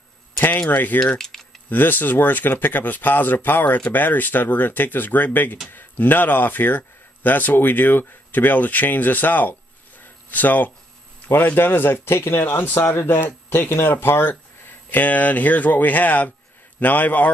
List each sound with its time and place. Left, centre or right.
0.7 s speech: left
0.9 s tick-tock: centre
1.7 s speech: left
14.9 s speech: left